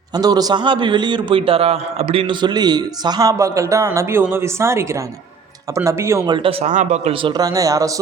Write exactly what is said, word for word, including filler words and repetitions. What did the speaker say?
அந்த ஒரு சஹாபி வெளியூர் போயிட்டாரா அப்படின்னு சொல்லி சஹாபாக்கள்கிட்ட நபி அவங்க விசாரிக்கிறாங்க. அப்போ நபி அவங்கள்ட்ட சஹாபாக்கள் சொல்கிறாங்க, யார்.